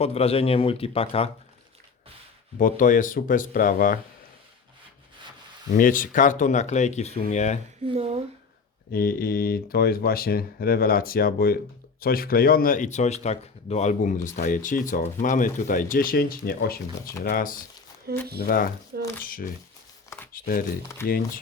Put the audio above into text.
Pod wrażeniem multipaka, bo to jest super sprawa. Mieć karton naklejki w sumie. No. I to jest właśnie rewelacja, bo coś wklejone i coś tak do albumu zostaje. Ci co? Mamy tutaj 10, nie 8, znaczy raz, dwa, trzy, cztery, pięć.